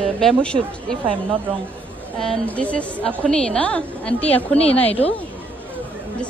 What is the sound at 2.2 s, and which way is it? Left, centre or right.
A woman's voice, centre.